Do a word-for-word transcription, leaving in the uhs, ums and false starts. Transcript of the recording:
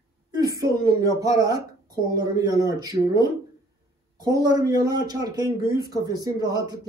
Üst solunum yaparak kollarımı yana açıyorum. Kollarımı yana açarken göğüs kafesim rahatlıkla